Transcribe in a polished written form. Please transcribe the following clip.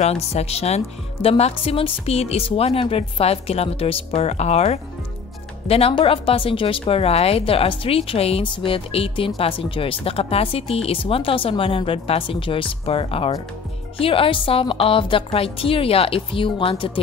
Section. The maximum speed is 105 kilometers per hour. The number of passengers per ride, there are 3 trains with 18 passengers. The capacity is 1,100 passengers per hour. Here are some of the criteria if you want to take